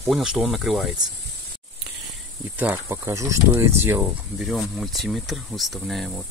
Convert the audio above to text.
Понял, что он накрывается. Итак, покажу, что я делал. Берем мультиметр, выставляем вот.